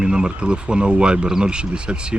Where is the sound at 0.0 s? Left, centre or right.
Centre.